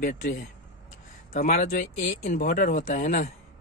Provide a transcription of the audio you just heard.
Battery है। तो हमारा जो ये इन्वर्टर होता है ना,